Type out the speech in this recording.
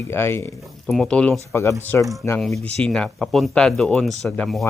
Ay tumutulong sa pag-absorb ng medisina papunta doon sa damuhan.